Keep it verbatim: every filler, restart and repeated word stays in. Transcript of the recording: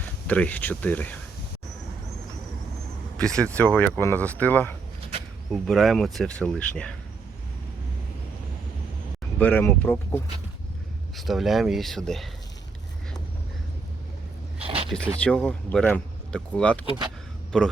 Три, чотири. Після цього, як вона застила, вбираємо це все лишнє. Беремо пробку, вставляємо її сюди. Після цього беремо таку латку.